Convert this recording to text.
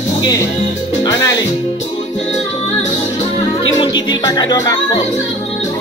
Ou gen? Ann ale. Ki moun ki di l pa ka dòmi ak kòb?